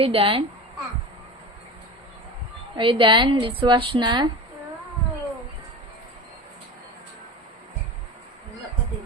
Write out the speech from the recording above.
You done? Are you done? Let's wash na. No. Wala pa din.